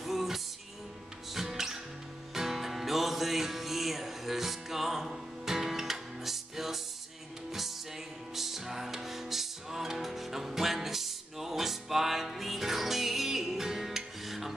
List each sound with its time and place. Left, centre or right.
0.0 s music: centre
8.4 s music: centre